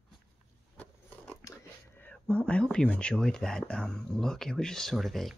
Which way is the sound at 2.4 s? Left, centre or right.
Centre.